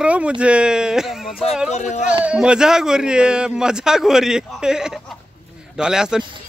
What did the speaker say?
मुझे मजाक हो रही है, मजाक हो रही है। ढले जस्तो।